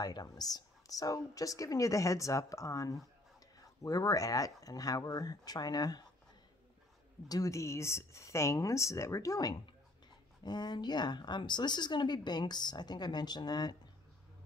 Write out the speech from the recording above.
Items. So just giving you the heads up on where we're at and how we're trying to do these things that we're doing. And yeah, so this is going to be Binx. I think I mentioned that.